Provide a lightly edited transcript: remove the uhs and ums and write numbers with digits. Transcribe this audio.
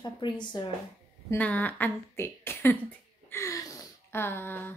Freezer na antique.